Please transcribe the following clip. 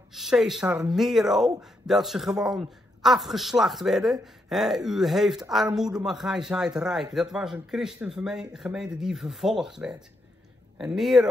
Caesar Nero, dat ze gewoon afgeslacht werden. U heeft armoede, maar gij zijt rijk. Dat was een christengemeente die vervolgd werd. En Nero